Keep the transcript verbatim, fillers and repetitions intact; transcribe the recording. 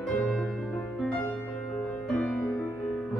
(no speech)